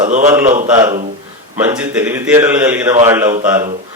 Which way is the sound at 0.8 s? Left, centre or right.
Centre.